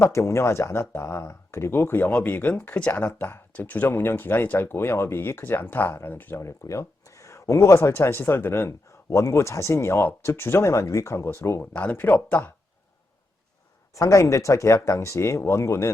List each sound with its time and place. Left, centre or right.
0.0 s speech: left; by 3.1 s centre
3.2 s speech: left
6.4 s speech: left
11.7 s speech: left
13.9 s speech: left